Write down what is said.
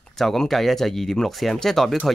就咁計咧就係2.6 cm，即係代表佢。